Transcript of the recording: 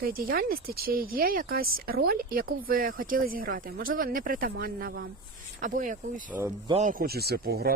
Діяльності, чи є якась роль, яку б ви хотіли зіграти? Можливо, непритаманна вам, або якусь. Да, хочеться пограти.